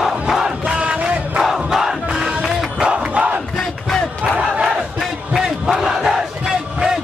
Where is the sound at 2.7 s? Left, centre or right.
Right.